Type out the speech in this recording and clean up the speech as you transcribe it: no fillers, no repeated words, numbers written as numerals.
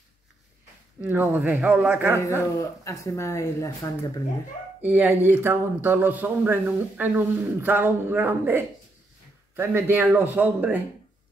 Nos dejó la casa. Pero hace más el afán de aprender. Y allí estaban todos los hombres en un salón grande. Se metían los hombres.